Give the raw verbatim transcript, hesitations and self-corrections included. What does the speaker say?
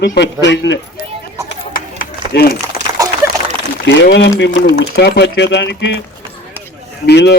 First ప్రైజ్లే. ఏం కేవలం మిమ్మల్ని ఉత్సాహపరిచేదానికి మీలో.